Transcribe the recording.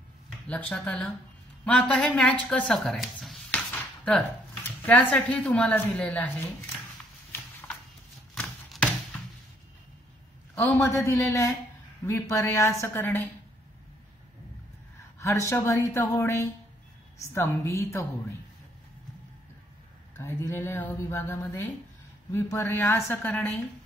लक्षात आलं? मग आता हे मॅच कसं करायचं, तर त्यासाठी तुम्हाला दिलेलं आहे अ मध्ये दिलेलं आहे विपर्यास करणे, हर्षभरित होणे, स्तंभित होणे. काय दिलेलं आहे अ विभागामध्ये? विपर्यास करणे.